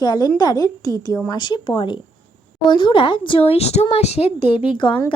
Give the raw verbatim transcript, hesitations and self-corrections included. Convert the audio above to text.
ক্যালেন্ডারের তৃতীয় মাসে পড়ে। বন্ধুরা, জ্যৈষ্ঠ মাসে দেবী গঙ্গা।